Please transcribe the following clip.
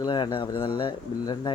അവർ നല്ല ബ്രില്യന്റായി.